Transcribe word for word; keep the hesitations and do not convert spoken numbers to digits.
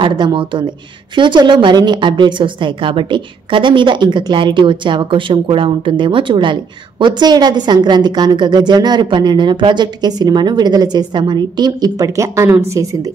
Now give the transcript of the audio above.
అర్థమవుతుంది. ఫ్యూచర్లో మరిన్ని అప్డేట్స్ వస్తాయి కాబట్టి కథ మీద ఇంకా క్లారిటీ వచ్చే అవకాశం కూడా ఉంటుందేమో చూడాలి. వచ్చే ఏడాది సంక్రాంతి కానుకగా జనవరి పన్నెండున ప్రాజెక్ట్ కే సినిమాను విడుదల చేస్తామని టీం ఇప్పటికే అనౌన్స్ చేసింది.